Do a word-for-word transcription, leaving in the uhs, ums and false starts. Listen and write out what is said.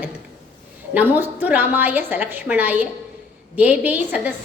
நமோஸ்து ராமாய சலக்ஷ்மணாய தேவே சதஸ்.